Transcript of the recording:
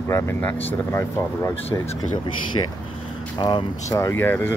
Gram in that instead of an 05 or 06 because it'll be shit. So yeah, there's a